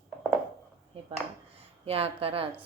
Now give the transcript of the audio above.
हे पहा, या आकारात.